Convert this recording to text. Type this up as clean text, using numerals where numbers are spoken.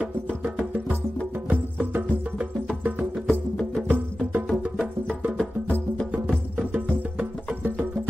(no speech)